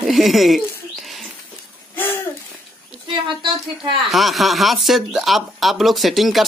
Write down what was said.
हाँ हाँ, हाथ से आप लोग सेटिंग कर।